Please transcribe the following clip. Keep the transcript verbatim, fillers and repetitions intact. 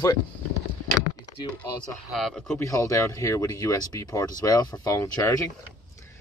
You do also have a cubby hole down here with a U S B port as well for phone charging.